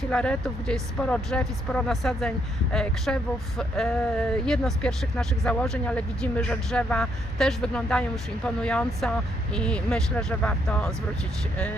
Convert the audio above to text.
Filaretów, gdzie jest sporo drzew i sporo nasadzeń krzewów. Jedno z pierwszych naszych założeń, ale widzimy, że drzewa też wyglądają już imponująco i myślę, że warto zwrócić